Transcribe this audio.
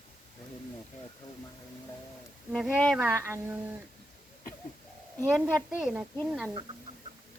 บ่เห็นแม่แพ้โทรมาเฮิงแล้ว แม่แพ้ว่าอัน เห็นแพตตี้นะกินอัน